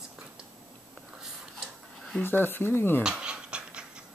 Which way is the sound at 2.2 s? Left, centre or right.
Left.